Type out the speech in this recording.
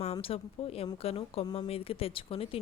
మాంసపు ఎముకను కొమ్మ మీదికి తెచ్చుకొని.